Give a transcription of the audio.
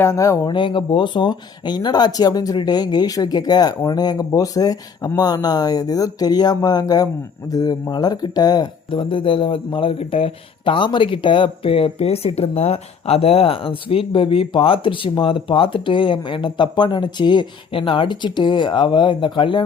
உடனே எங்கள் போஸும் என்னடா ஆச்சு அப்படின்னு சொல்லிட்டு எங்கள் ஈஸ்வர் கேட்க, உடனே எங்கள் போஸு, அம்மா நான் இது ஏதோ தெரியாமல் அங்கே இது மலர்கிட்ட இது வந்து மலர்கிட்ட தாமரைக்கிட்ட பேசிகிட்டு இருந்தேன். அதை ஸ்வீட் பேபி பார்த்துருச்சுமா. அதை பார்த்துட்டு என்னை தப்பாக நினச்சி என்னை அடிச்சுட்டு அவள் இந்த கல்யாண.